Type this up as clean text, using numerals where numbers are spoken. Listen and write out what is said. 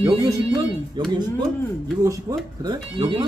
여기 오실 분, 여기 오실 분, 이거 오실 분, 그 다음에 여기는.